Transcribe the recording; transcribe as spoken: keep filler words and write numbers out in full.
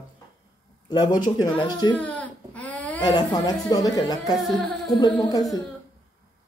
La voiture qu'elle vient d'acheter, elle a fait un accident avec, elle l'a cassée, complètement cassée.